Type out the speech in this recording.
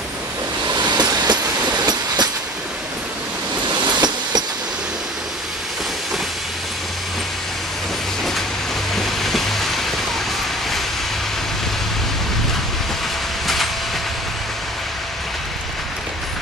(no speech)